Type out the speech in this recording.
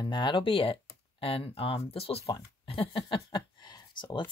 And that'll be it. And this was fun. So let's